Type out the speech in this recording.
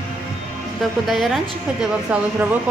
Туда, куда я раньше ходила, в зал игровой.